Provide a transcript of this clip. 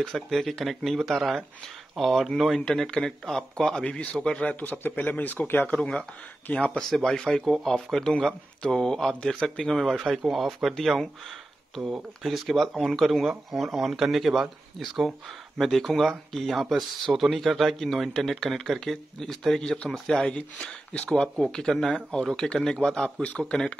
देख सकते हैं कि कनेक्ट नहीं बता रहा है और no internet connect आपका अभी भी शो कर रहा है। तो सबसे पहले मैं इसको क्या करूंगा कि यहाँ पर से वाईफाई को ऑफ कर दूंगा। तो आप देख सकते हैं कि मैं वाईफाई को ऑफ कर दिया हूँ। तो फिर इसके बाद ऑन करूँगा। ऑन करने के बाद इसको मैं देखूंगा कि यहाँ पर शो तो नहीं कर रहा है कि no internet connect करके। इस तरह की जब समस्या आएगी इसको आपको ओके करना है और ओके करने के बाद आपको इसको कनेक्ट।